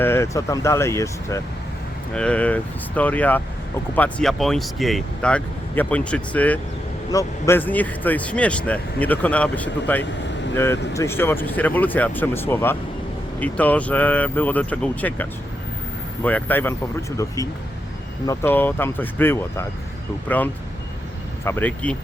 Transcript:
Co tam dalej jeszcze? Historia okupacji japońskiej, tak? Japończycy, no bez nich to jest śmieszne, nie dokonałaby się tutaj częściowo oczywiście rewolucja przemysłowa i to, że było do czego uciekać. Bo jak Tajwan powrócił do Chin, no to tam coś było, tak? Był prąd, fabryki.